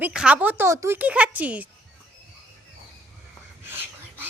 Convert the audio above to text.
আমি খাবো তো, তুই কি খাচ্ছিস?